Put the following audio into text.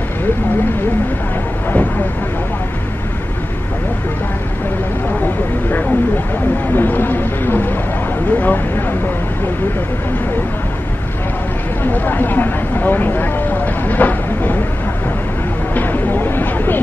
就拎起一張凳就去拍手話，同一時間被另一個議員控制喺地上。由於場面混亂，會議被迫中止。好，唔該。